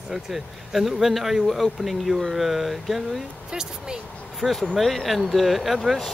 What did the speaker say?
Okay. And when are you opening your gallery? 1st of May. 1st of May, and the address?